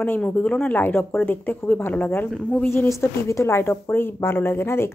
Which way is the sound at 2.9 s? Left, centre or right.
Left.